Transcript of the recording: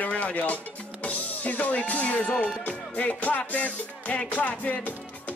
Around, y'all. She's only 2 years old. Hey, clapping and clapping.